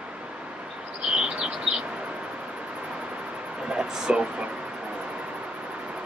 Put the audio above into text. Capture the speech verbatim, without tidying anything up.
That's so fucking cool.